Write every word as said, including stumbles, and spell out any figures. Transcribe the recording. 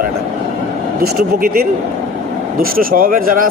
না। দুষ্ট প্রকৃতির, দুষ্ট স্বভাবের যারা।